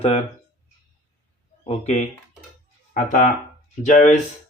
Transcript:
तर ओके, आता ज्यावेळेस.